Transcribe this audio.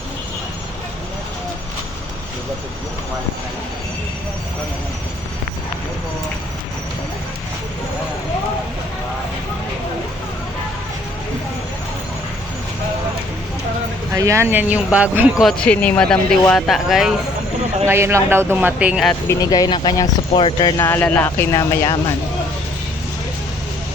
Ayan, yan yung bagong kotse ni Madam Diwata, guys. Ngayon lang daw dumating at binigay ng kanyang supporter na lalaki na mayaman.